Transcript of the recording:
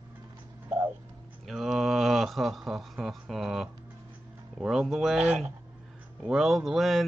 Oh, Whirlwind. Whirlwind.